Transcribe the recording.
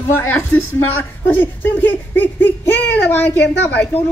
Hvor er det smart. Prøv at se, så kan man kigge hele vejen igennem. Der var ikke nogen.